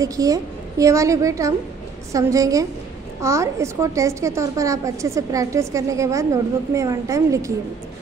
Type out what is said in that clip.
लिखिए। ये वाली बिट हम समझेंगे और इसको टेस्ट के तौर पर आप अच्छे से प्रैक्टिस करने के बाद नोटबुक में वन टाइम लिखिए।